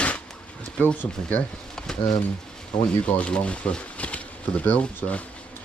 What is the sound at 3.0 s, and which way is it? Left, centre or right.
Speech, left.